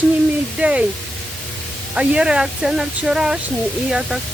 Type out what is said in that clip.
Мій день. А є реакція на вчорашній, і я так.